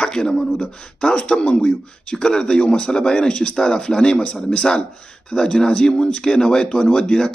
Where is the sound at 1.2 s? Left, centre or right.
Left.